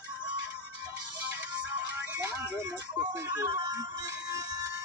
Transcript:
Very much.